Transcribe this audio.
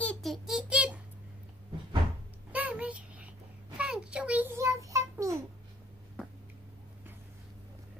Help me.